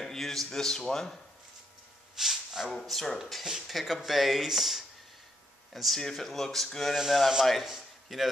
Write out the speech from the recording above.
Use this one. I will sort of pick a base and see if it looks good, and then I might,